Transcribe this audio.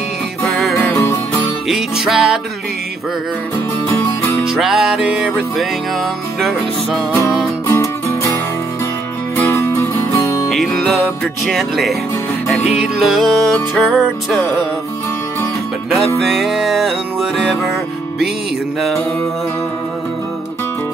Her. He tried to leave her. He tried everything under the sun. He loved her gently and he loved her tough, but nothing would ever be enough.